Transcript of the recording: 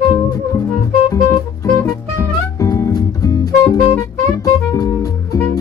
(no speech)